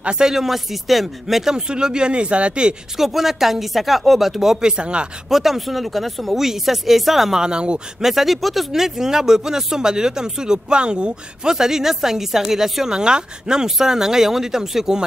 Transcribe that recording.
Asaleli yo mwa système, mais ta mosusu lobi wana ezala te. Sikoyo mpo nakangisaka oyo bato baopesa nga, mpo ta mosusu naluka nasomba, oui, esalamaka nango, mais c'est-à-dire mpo neti nga boye, mpo nasomba lelo ta mosusu lopangu, faut c'est-à-dire nasangisa relation na nga na mosala na ngai, yango nde ta mosusu ekoma.